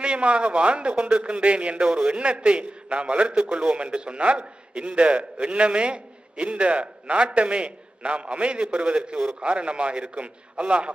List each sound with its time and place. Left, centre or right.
0.0 s a man's voice: right
1.8 s a man's voice: centre
2.1 s a man's voice: right